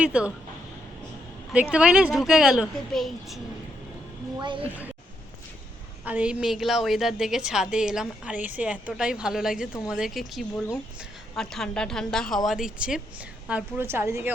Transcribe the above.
তো দেখতে পাইনি, ঢুকে গেল। পেয়েছি মোবাইলে। আর এই মেঘলা ওয়েদার দেখে ছাদে এলাম, আর এসে এতটাই ভালো লাগছে তোমাদেরকে কি বলবো। আর ঠান্ডা ঠান্ডা হাওয়া দিচ্ছে, আর পুরো চারিদিকে।